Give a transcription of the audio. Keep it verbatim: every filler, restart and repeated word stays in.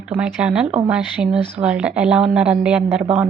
To my channel Uma Srinu's world. ఎలా ఉన్నారండి? అందరు బాగున్నారు?